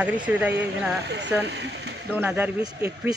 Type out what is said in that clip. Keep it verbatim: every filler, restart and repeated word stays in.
नागरिक सुविधा योजना सन दोन हजार वीस एकवीस.